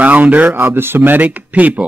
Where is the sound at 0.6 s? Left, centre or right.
Right.